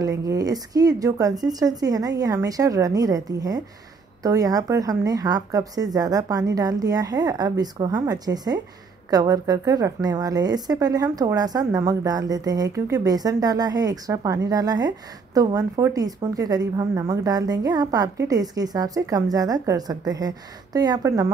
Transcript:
लेंगे। इसकी जो कंसिस्टेंसी है ना, ये हमेशा रनी रहती है। तो यहाँ पर हमने हाफ कप से ज़्यादा पानी डाल दिया है। अब इसको हम अच्छे से कवर कर कर रखने वाले हैं। इससे पहले हम थोड़ा सा नमक डाल देते हैं, क्योंकि बेसन डाला है, एक्स्ट्रा पानी डाला है, तो 1/4 टीस्पून के करीब हम नमक डाल देंगे। आप आपके टेस्ट के हिसाब से कम ज़्यादा कर सकते हैं। तो यहाँ पर नमक।